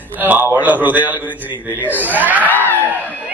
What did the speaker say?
మా వాళ్ళ హృదయాల గురించి నీకు తెలియదు.